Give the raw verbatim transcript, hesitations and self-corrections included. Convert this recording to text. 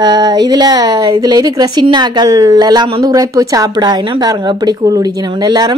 இதுல இதுல இருக்கிற சின்னாக்கள் எல்லாம் வந்து உரைப்பு சாப்பிடாயினா பாருங்க எப்படி கூழ் குடிக்கணும் எல்லாரும்.